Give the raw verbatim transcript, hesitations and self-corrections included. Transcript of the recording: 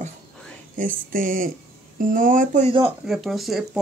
Este, no he podido reproducir.